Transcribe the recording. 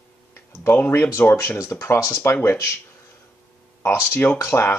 Bone reabsorption is the process by which osteoclasts